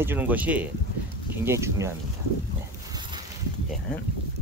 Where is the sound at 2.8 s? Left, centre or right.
Centre.